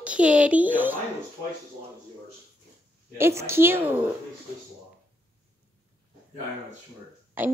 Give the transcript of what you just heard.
Kitty. Yeah, mine was twice as long as yours. Yeah, it's cute. Mine was at least this long. Yeah, I know it's short.